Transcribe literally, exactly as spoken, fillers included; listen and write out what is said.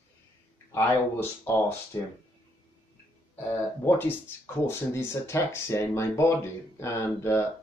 I always asked him, uh, what is causing this ataxia in my body? And uh,